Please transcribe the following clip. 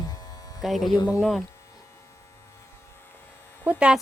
ไก่ก็อยู่เมืองนอน คุณตา